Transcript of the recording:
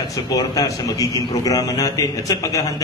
At suporta sa magiging programa natin at sa paghahanda.